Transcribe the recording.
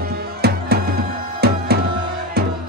(no speech)